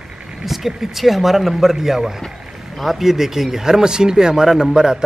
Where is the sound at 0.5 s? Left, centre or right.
Centre.